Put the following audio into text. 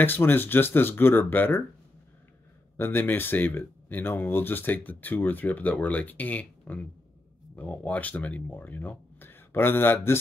Next one is just as good or better, then they may save it. You know, we'll just take the 2 or 3 episodes that were like, eh, and we won't watch them anymore, you know. But other than that, this